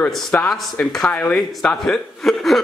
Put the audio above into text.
With Stas and Kylie. Stop it.